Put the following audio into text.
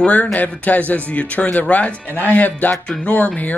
Guerreran, advertised as the attorney that rides, and I have Dr. Norm here.